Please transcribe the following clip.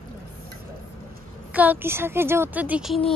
काकी सा के जो तो दिखी नहीं।